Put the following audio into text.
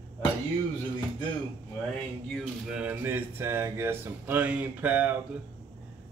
I usually do, but I ain't used none this time. Got some onion powder.